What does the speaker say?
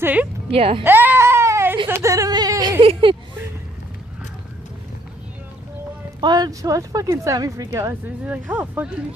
Tape? Yeah. Hey! Send it to me! Watch fucking Sammy freak out. He's like, how the fuck did you